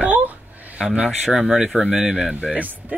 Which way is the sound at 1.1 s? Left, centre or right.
Centre.